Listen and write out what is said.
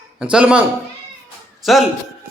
आणि चल मग, चल.